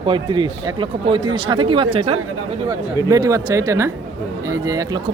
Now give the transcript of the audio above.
35। 1,35,000। সাথে কি বাচ্চা এটা? বেটি বাচ্চা এটা না? এই যে 1 লক্ষ।